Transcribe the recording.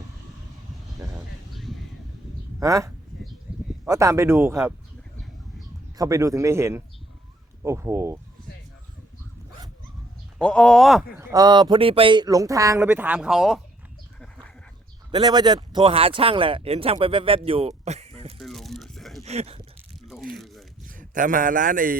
นะครับ ฮะ อ๋อตามไปดูครับ เข้าไปดูถึงได้เห็น โอ้โห อ๋อ เออพอดีไปหลงทางเราไปถามเขา แต่แรกว่าจะโทรหาช่างแหละ เห็นช่างไปแวบๆอยู่ ไปลงอยู่ใส่ ลงอยู่ใส่ ถามหาร้านไอ้